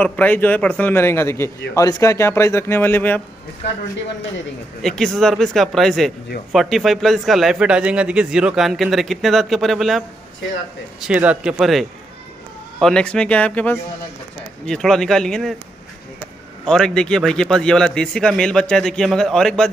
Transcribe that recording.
और प्राइस जो है पर्सनल में रहेगा देखिए। और इसका क्या प्राइस रखने वाले भाई आप? इसका 21 में दे देंगे। 21,000 रुपये इसका प्राइस है। 45 प्लस इसका लाइफ वेट आ जाएगा देखिए, जीरो कान के अंदर है। कितने दांत के ऊपर है बोले आप? 6 दांत पे। 6 दांत के ऊपर है। और नेक्स्ट में क्या है आपके पास? ये वाला एक बच्चा है। जी थोड़ा निकालेंगे ना। और एक देखिए भाई के पास ये वाला देसी का मेल बच्चा है देखिए। मगर और एक बात।